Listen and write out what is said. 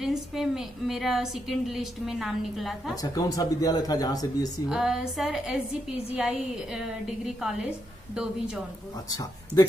पे मेरा second list में नाम निकला था। अच्छा, कौन सा विद्यालय था जहाँ से बीएससी हुआ? Sir SGPGI degree college Dobhi Jaunpur. अच्छा,